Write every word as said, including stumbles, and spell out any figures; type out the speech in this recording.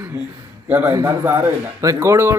കേട്ടോ. എന്തായാലും സാരമില്ല. റെക്കോർഡ്.